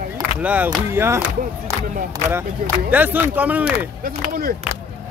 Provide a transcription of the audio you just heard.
Lari a. Voilà. Delson, kòman nou ye? Delson, kòman nou ye?